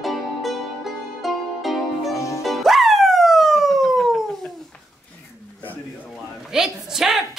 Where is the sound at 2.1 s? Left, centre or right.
Left.